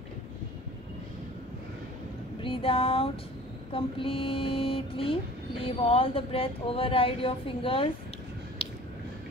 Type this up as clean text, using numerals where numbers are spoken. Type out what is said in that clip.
Breathe out completely. Leave all the breath override your fingers.